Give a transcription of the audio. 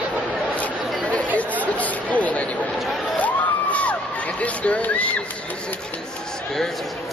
It's cool anyway. And this girl, she's using this skirt.